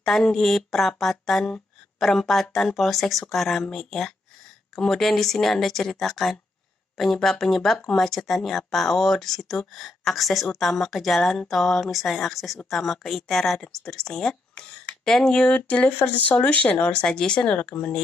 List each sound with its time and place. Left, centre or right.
0.0 s speech: centre